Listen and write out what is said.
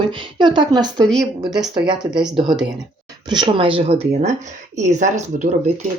І отак на столі буде стояти десь до години. Пройшло майже година, і зараз буду робити.